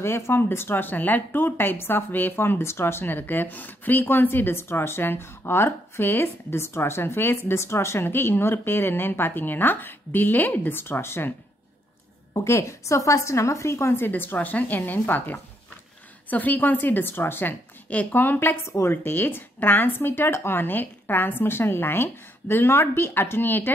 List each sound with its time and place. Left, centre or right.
0.0 s speech: left
12.4 s a woman's voice: left
18.7 s speech: left